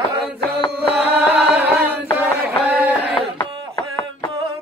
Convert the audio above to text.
انت الله.